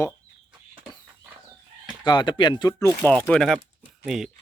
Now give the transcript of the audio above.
ก็จะเปลี่ยนชุดลูกปอกด้วยนะครับ นี่